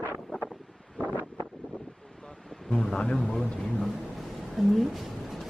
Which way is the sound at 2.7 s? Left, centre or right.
Centre.